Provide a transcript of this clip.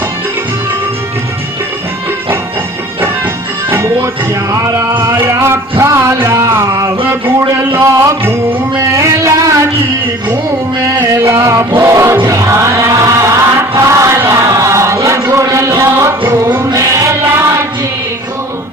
मोत्यारा खालाव गुड़लो घूमेला जी घूमेला। मोत्यारा खालाव गुड़लो घूमेला जी।